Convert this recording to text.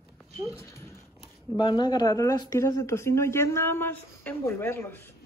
Van a agarrar las tiras de tocino y es nada más envolverlos.